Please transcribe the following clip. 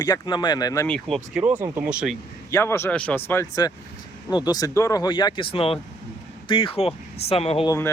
Як на мене, на мій хлопський розум, тому що я вважаю, що асфальт — це, ну, досить дорого, якісно, тихо, саме головне.